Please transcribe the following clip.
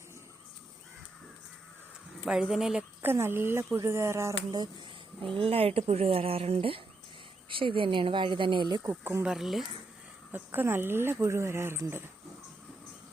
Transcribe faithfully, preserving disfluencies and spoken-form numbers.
വഴുതനയിലൊക്കെ നല്ല പുഴു കയറാറുണ്ട്, നല്ലതായിട്ട് പുഴു കയറാറുണ്ട്. പക്ഷെ ഇത് തന്നെയാണ് വഴുതനയിൽ, കുക്കുംബറിൽ ഒക്കെ നല്ല പുഴു വരാറുണ്ട്.